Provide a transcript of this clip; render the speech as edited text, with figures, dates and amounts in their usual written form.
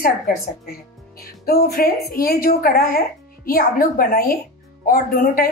सर्व कर सकते हैं। तो फ्रेंड्स, ये जो कड़ा है ये आप लोग बनाइए और दोनों टाइम।